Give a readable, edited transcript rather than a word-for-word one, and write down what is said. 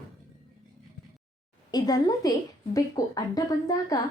ಇದಲ್ಲದೆ ಬೆಕ್ಕು ಅಡ್ಡ ಬಂದಾಗ.